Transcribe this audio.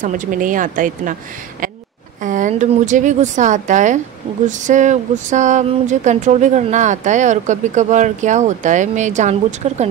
समझ में नहीं आता इतना। एंड मुझे भी गुस्सा आता है, गुस्सा मुझे कंट्रोल भी करना आता है। और कभी कभार क्या होता है, मैं जानबूझकर।